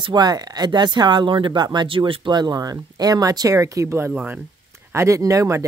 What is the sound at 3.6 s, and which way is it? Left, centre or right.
Speech, right.